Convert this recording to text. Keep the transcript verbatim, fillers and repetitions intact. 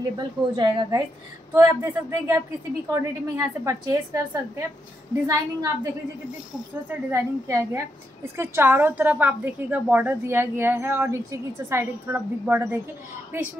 Available हो जाएगा guys. तो आप देख सकते हैं कि आप किसी भी क्वान्टिटी में यहाँ से परचेज कर सकते हैं। डिज़ाइनिंग आप देख लीजिए कितनी खूबसूरत से डिज़ाइनिंग किया गया है। इसके चारों तरफ आप देखिएगा बॉर्डर दिया गया है और नीचे की साइड एक थोड़ा बिग बॉर्डर देखिए, बीच में।